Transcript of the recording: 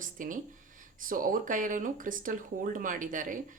ತೋರಿಸ್ತೀನಿ. ಸೊ ಅವ್ರ ಕೈಯಲ್ಲೂ crystal hold ಮಾಡಿದ್ದಾರೆ.